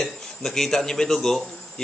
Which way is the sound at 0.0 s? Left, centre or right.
Centre.